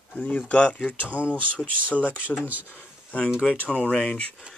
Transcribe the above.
And you've got your tonal switch selections and great tonal range.